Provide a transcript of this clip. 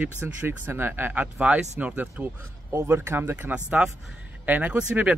Tips and tricks and advice in order to overcome that kind of stuff. And I could see maybe.